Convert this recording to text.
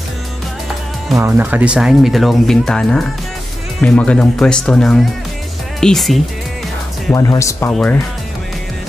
Wow, naka-design, may dalawang bintana. May magandang pwesto ng AC, 1 horsepower.